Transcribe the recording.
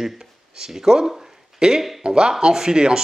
Jupe silicone et on va enfiler ensuite.